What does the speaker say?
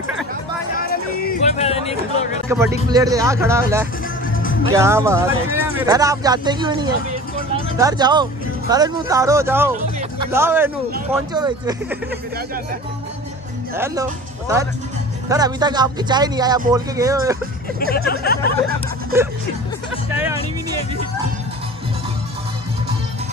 कोई फायदा नहीं। कबड्डी प्लेयर दे आ खड़ा है, क्या बात है। सर आप जाते क्यों नहीं है? सर जाओ, सर इनू उतारो, जाओ लाओ इनू पहुंचो विच। Hello sir, sir अभी तक आपकी चाय नहीं आया, बोल के गए हुए। चाय आनी भी नहीं है।